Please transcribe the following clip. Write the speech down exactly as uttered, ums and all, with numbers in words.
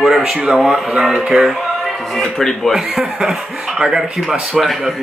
Whatever shoes I want, because I don't really care. Because he's a pretty boy. I gotta keep my swag up.